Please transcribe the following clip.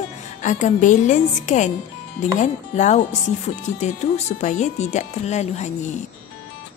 Akan balancekan dengan lauk seafood kita tu supaya tidak terlalu hanyir.